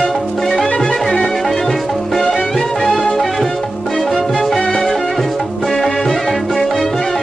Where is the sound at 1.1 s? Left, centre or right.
Centre.